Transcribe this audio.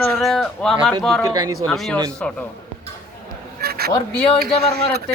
ও আমার বড়, কাহিনী চলে, আমি ওর ছোট। ওর বিয়ে হয়ে যাবার পরে।